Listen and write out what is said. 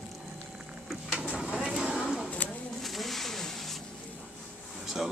That's how.